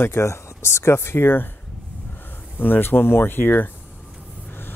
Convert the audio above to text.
Like a scuff here, and there's one more here.